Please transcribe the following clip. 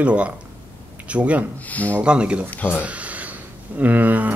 のは上限もう分かんないけど。はい。